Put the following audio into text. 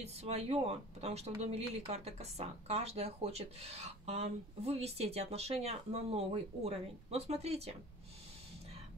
Свое, потому что в доме Лилии карта коса. Каждая хочет вывести эти отношения на новый уровень. Но смотрите,